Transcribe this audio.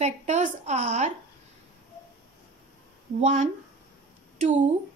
Factors are 1, 2,